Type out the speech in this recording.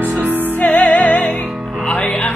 To say I am.